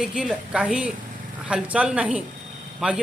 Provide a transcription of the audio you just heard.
देखील काही हालचाल नाही. मागील.